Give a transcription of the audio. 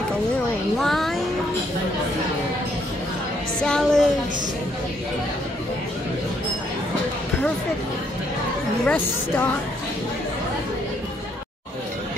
A little lime, salads, perfect rest stop.